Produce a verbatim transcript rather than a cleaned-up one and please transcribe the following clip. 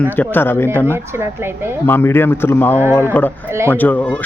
చెప్తారా అవేంటన్నా? నెరవేర్చినట్లయితే మా మీడియా మిత్రులు, మా వాళ్ళు కూడా కొంచెం.